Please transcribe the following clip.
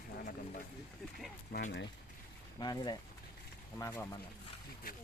มาตอนบ่าย มาไหน มานี่แหละ มาพร้อมมันน่ะ